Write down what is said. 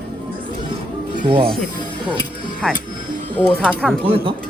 좋아. 10, 9, 8, 5, 4, 3, 2. 꺼낼까?